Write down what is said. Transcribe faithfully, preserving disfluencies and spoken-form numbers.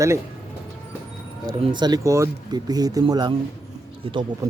Dali. Meron sa likod, pipihitin mo lang. Dito pupunta.